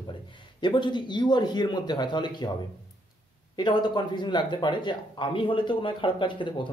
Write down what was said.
পারে। এবার যদি you আর হি এর মধ্যে হয় তাহলে কি হবে? এটা হয়তো কনফিউজিং লাগতে পারে যে আমি হলে তো নয় খারাপ কাজ খেতে প্রথম।